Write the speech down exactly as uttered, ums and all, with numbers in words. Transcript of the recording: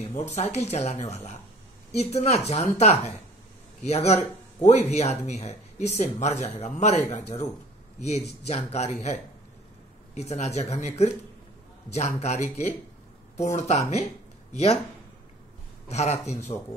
Motorcycle चलाने वाला इतना जानता है कि अगर कोई भी आदमी है इससे मर जाएगा, मरेगा जरूर, ये जानकारी है। इतना जघन्यकृत जानकारी के पूर्णता में यह धारा तीन सौ को।